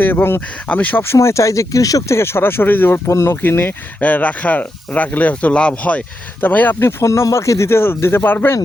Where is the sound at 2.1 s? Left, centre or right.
Left.